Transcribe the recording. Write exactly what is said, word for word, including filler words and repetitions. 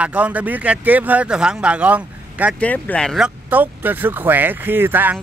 Bà con ta biết cá chép hết rồi phải không bà con? Cá chép là rất tốt cho sức khỏe khi ta ăn.